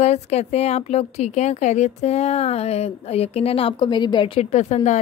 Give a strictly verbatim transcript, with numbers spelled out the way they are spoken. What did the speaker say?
बस कैसे हैं आप लोग? ठीक हैं, खैरियत से हैं? यकीनन आपको मेरी बेडशीट पसंद आ।